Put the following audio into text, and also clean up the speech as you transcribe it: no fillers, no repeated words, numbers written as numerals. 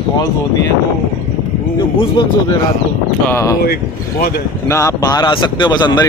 Calls होती हैं तो जो गूज़बम्प्स होते हैं रात को, वो एक बहुत है। ना आप बाहर आ सकते हो, बस अंदर ही।